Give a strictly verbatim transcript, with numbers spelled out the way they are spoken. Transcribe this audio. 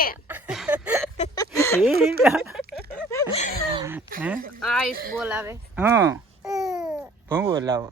વીસ રૂપિયા. હે? આયુષ બોલાવે. હા, ભૂંગો લાવો.